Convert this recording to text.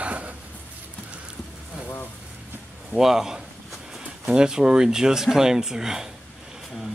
Oh, wow. Wow. And that's where we just climbed through.